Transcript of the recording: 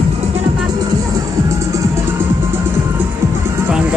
पान।